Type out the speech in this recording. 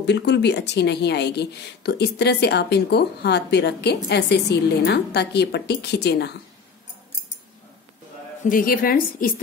बिल्कुल भी अच्छी नहीं आएगी। तो इस तरह से आप इनको हाथ पे रख के ऐसे सील लेना ताकि ये पट्टी खींचे ना। देखिए फ्रेंड्स, इस